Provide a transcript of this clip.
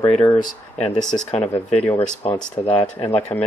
And this is kind of a video response to that. And like I